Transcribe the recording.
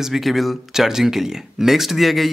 USB cable charging के लिए। Next दिया गया।